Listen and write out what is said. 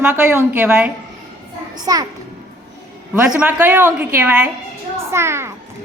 કયો અંક કહેવાય? 7. વચમાં કયો અંક કહેવાય? 7.